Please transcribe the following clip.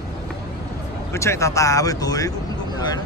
Cứ chạy tà tà buổi tối cũng ấy.